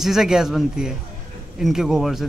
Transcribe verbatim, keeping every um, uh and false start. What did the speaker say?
इसी से गैस बनती है, इनके गोबर से।